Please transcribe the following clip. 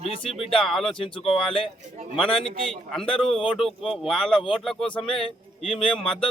BC బిడ్డ ఆలోచించుకోవాలి. మనకి అందరూ ఓటు వాళ్ళ ఓట్ల కోసమే ఈ మేము మద్దతు.